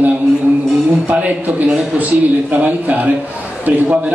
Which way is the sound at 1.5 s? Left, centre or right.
Right.